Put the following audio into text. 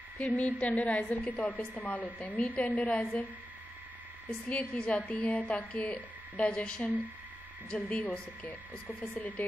फिर meat tenderiser के तौर पे इस्तेमाल होते हैं। मीट टेंडराइज़र इसलिए की जाती है ताकि डाइजेशन जल्दी हो सके, उसको फैसिलिटेट।